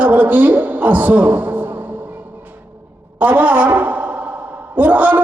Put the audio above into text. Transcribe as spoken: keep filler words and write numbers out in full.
বলে কি আসর। আবার কোরআন।